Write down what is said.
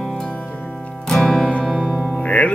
Well,